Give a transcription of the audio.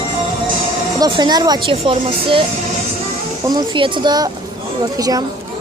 Bu da Fenerbahçe forması. Onun fiyatı da bakacağım.